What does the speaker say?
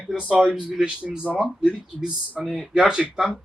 Sahibiz birleştiğimiz zaman dedik ki biz hani gerçekten